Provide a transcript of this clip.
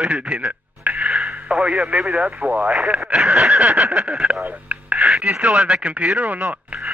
In it. Oh, yeah, maybe that's why. Do you still have that computer or not?